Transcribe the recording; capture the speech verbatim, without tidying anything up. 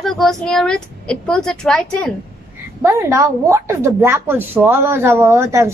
Goes near it, it pulls it right in. Belinda, what if the black hole swallows our Earth and